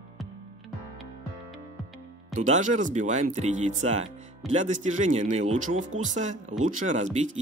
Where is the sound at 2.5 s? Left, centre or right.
Right.